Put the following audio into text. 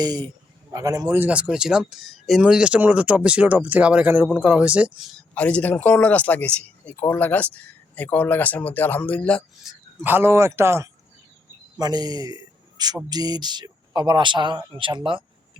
এই বাগানে মরিচ গাছ করেছিলাম। এই মরিচ গাছটা মূলত টবে ছিল, টব থেকে আবার এখানে রোপণ করা হয়েছে। আর এই যে দেখেন করলা গাছ লাগিয়েছি, এই করলা গাছের মধ্যে আলহামদুলিল্লাহ ভালো একটা মানে সবজির পাবার আশা ইনশাল্লাহ।